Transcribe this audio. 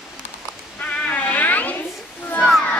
Eins, zwei.